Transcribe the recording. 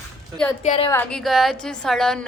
અત્યારે વાગી ગયા છે 9:30.